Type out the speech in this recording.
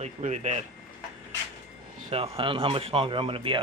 Like really bad. So I don't know how much longer I'm going to be out.